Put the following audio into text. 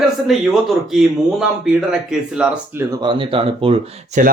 കോൺഗ്രസിന്റെ യുവതുർക്കി മൂന്നാം പീഡന കേസിൽ അറസ്റ്റിൽ എന്ന് പറഞ്ഞിട്ടാണ് ഇപ്പോൾ ചില